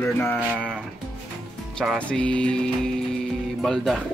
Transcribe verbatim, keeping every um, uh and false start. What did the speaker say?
Na tsaka si Balda.